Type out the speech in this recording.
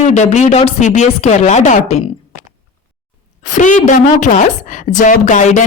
www.cbskerala.in. Free demo class, job guidance.